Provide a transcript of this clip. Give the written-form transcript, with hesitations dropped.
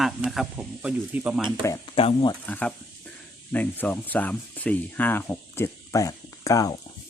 ากนะครับ ผมก็อยู่ที่ประมาณ8-9งวดนะครับ1 2 3 4 5 6 7 8 9